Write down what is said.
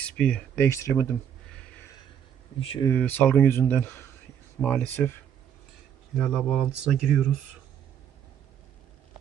XP değiştiremedim. Salgın yüzünden maalesef. Yine bağlantısına giriyoruz.